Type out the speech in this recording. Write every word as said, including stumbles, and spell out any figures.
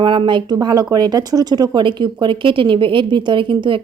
আমার আম্মা একটু ভালো করে এটা ছোট ছোট করে কিউব করে কেটে নেবে। এর ভিতরে কিন্তু।